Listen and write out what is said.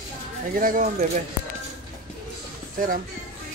Ano ginagawa mo, bebe? Seram.